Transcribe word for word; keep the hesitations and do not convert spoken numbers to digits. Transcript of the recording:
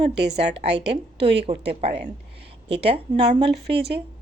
Dessert item তৈরি করতে পারেন। এটা নর্মাল ফ্রিজে।